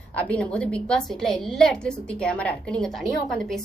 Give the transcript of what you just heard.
அப்படின்னும் போது big pass வீட்டில் எல்லா இடத்துலையும் சுற்றி கேமரா இருக்கு, நீங்கள் தனியாக உட்காந்து பேச.